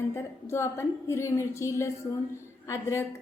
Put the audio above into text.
नंतर जो आपण हिरवी मिरची, लसूण, अद्रक.